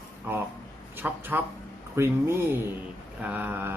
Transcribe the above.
ออก choc choc creamy.